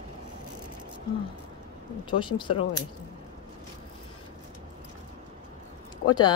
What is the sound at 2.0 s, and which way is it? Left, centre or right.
Speech, centre.